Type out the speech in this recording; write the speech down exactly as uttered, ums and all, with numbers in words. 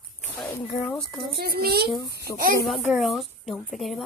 And girls, girls, This is me. Too. Don't forget about girls. Don't forget about.